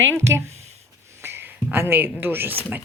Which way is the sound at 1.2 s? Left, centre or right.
Right.